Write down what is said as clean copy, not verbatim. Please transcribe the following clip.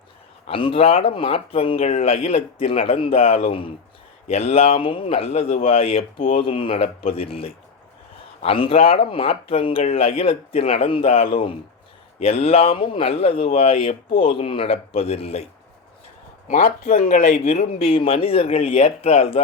அன்றாடம் மாற்றங்கள் அகிலத்தில் நடந்தாலும் எல்லாமும் நல்லதுவாய் எப்போதும் நடப்பதில்லை. அன்றாடம் மாற்றங்கள் அகிலத்தில் நடந்தாலும் எல்லாமும் நல்லதுவாய் எப்போதும் நடப்பதில்லை. மாற்றங்களை விரும்பி மனிதர்கள் ஏற்றால்தான்.